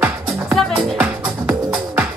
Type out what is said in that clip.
7.